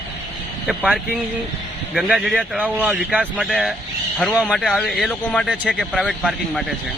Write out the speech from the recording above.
એ parking Gangajaliya તળાવના વિકાસ માટે, ફરવા માટે આવે એ લોકો માટે છે કે પ્રાઇવેટ પાર્કિંગ માટે છે?